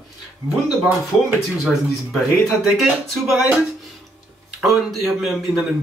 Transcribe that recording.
Wunderbaren Form bzw. in diesem Beretta-Deckel zubereitet. Und ich habe mir im Internet ein